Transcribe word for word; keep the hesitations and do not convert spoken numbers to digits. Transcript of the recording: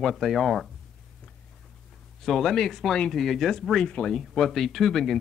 What they are. So let me explain to you just briefly what the Tübingen.